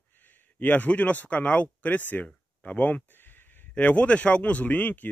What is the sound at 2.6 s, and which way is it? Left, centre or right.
Speech, left.